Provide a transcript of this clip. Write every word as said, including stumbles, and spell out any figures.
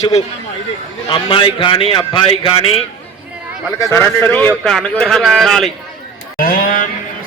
అమ్మాయి కానీ అబ్బాయి కానీ సరస్వతి యొక్క అనుగ్రహం ఉండాలి. ఓం.